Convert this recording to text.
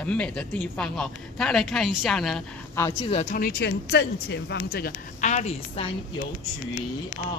很美的地方哦。大家来看一下呢，啊，记者 Tony Chen 正前方这个阿里山邮局哦。